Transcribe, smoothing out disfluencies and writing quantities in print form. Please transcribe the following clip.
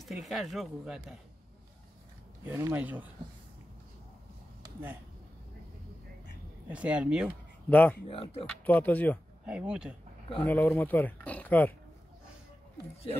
Stricat jocul, gata. Eu nu mai joc. Da. Ăsta e al meu? Da. E al tău. Toată ziua. Hai, mută. Până la următoare. Car.